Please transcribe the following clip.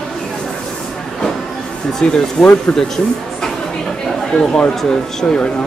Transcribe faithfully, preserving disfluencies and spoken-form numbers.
You can see there's word prediction. A little hard to show you right now.